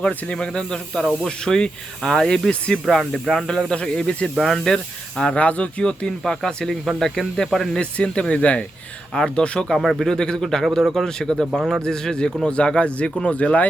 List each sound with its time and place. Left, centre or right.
0.3 s speech: centre
4.4 s speech: centre
7.8 s speech: centre